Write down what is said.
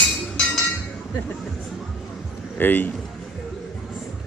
এই।